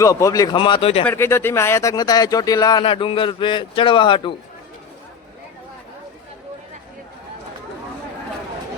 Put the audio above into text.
Public હમાતો હોય કહી દો, તમે આયા તક નતા આયા ચોટીલા ના ડુંગર પે ચડવા હાટું?